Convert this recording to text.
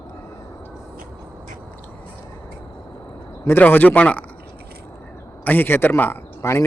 મિત્રો, હજુ પણ અહીં ખેતરમાં પાણીની